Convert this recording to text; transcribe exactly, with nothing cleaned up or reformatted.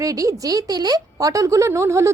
Ready. যেই তেলে পটলগুলো নুন হলুদ।